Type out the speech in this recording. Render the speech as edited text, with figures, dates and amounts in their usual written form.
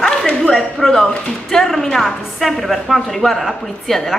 Altri due prodotti terminati sempre per quanto riguarda la pulizia della